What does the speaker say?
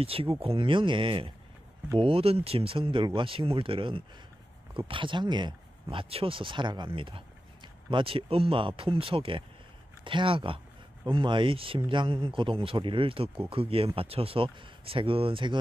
이 지구 공명의 모든 짐승들과 식물들은 그 파장에 맞춰서 살아갑니다. 마치 엄마 품속에 태아가 엄마의 심장 고동 소리를 듣고 거기에 맞춰서 새근새근.